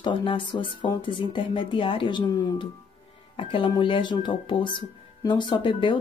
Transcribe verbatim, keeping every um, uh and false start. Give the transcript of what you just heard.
Tornar suas fontes intermediárias no mundo. Aquela mulher junto ao poço não só bebeu.